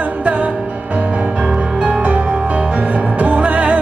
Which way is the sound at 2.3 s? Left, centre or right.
Right.